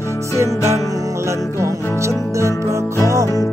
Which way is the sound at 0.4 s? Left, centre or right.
Right.